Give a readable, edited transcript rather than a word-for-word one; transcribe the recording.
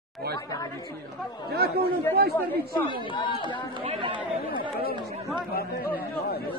Puoi stare vicino. Giacomo, non puoi stare vicino!